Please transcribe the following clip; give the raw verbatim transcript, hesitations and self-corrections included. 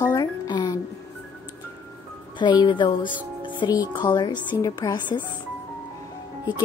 Color and play with those three colors in the process. You can